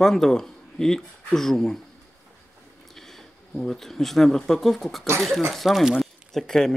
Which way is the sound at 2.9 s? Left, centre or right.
Centre.